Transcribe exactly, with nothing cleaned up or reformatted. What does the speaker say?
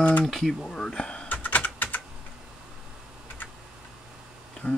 Keyboard. Turn